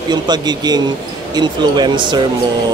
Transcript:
Yung pagiging influencer mo.